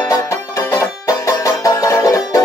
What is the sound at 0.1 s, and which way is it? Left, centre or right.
Music, left.